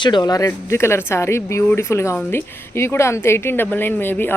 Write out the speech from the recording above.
డోలా red colour sari బ్యూటిఫుల్గా ఉంది. ఇవి కూడా అంతే 1899 మేబీ.